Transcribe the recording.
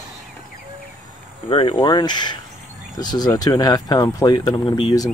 Very orange. This is a 2.5 pound plate that I'm going to be using.